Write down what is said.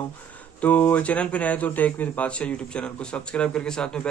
तो चैनल पे नए तो take with Badshah YouTube channel को सब्सक्राइब करके साथ में।